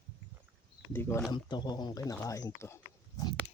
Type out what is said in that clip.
Hindi ko alam to kung kinakain to.